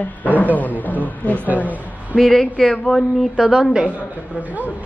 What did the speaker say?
Está bonito. Está bonito. Miren qué bonito. ¿Dónde?